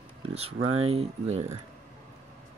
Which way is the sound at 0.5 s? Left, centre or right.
Right.